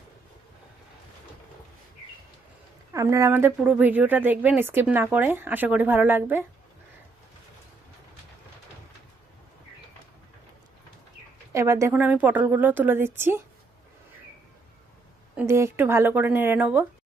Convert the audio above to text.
আপনারা আমাদের পুরো ভিডিওটা দেখবেন স্কিপ না করে, আশা করি ভালো লাগবে। এবার দেখুন আমি পটলগুলো তুলে দিচ্ছি, দিয়ে একটু ভালো করে নেড়ে নেবো।